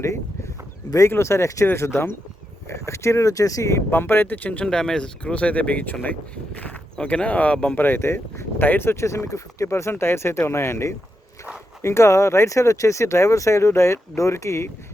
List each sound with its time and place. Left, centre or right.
1.1 s speech: left
1.6 s speech: left
2.6 s speech: left
3.9 s speech: left
4.6 s speech: centre; by 6.1 s left
6.9 s speech: left
7.8 s speech: left
8.6 s speech: left
8.9 s speech: left